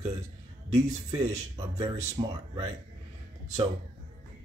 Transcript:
Because these fish are very smart, right? So